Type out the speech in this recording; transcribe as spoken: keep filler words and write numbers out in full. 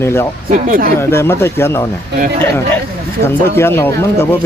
นี่แหล้วเออได้มาแต่เขียนเอาเนี่ยเออคันบ่เขียนเอามันก็บ่